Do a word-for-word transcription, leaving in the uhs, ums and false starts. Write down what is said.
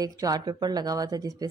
एक chart paper लगा हुआ था जिसपे।